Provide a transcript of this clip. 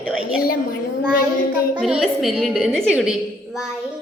നല്ല മണവും. നല്ല സ്മെല്ലുണ്ട്. എന്നാ ചെയ്യൂടി? വായിൽ.